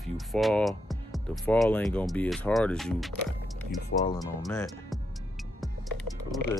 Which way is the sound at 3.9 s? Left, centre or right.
Left.